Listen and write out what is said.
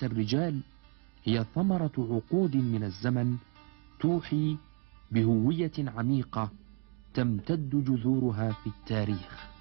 الرجال هي ثمرة عقود من الزمن توحي بهوية عميقة تمتد جذورها في التاريخ.